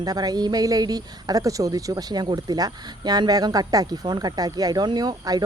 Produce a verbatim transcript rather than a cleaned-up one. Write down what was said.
എന്താ പറയുക, email I D അതൊക്കെ ചോദിച്ചു. പക്ഷേ ഞാൻ കൊടുത്തില്ല. ഞാൻ വേഗം കട്ടാക്കി, ഫോൺ കട്ടാക്കി. I don't know I.